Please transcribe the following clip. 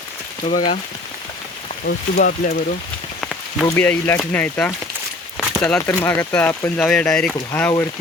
तो बघा कौस्तुभा आपल्या बरोबर. बघूया इला की नाही आता. चला तर मग आता आपण जाऊया डायरेक्ट व्हाळावरती.